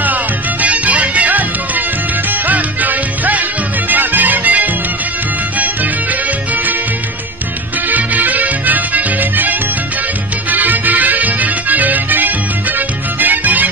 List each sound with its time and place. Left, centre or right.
0.0 s music: right
2.4 s music: right
7.9 s music: right